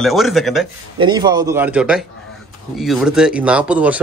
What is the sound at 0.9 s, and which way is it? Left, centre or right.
Speech, centre.